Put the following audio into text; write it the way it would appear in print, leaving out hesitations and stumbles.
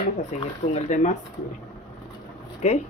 Vamos a seguir con el demás, miren. Ok.